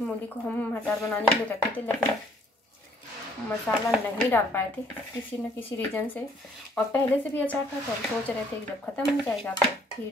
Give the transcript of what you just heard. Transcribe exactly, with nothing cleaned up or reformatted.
मूली को हम अचार बनाने के लिए रखे थे, लेकिन मसाला नहीं डाल पाए थे किसी न किसी रीज़न से, और पहले से भी अचार था तो हम सोच रहे थे कि जब ख़त्म हो जाएगा तो फिर।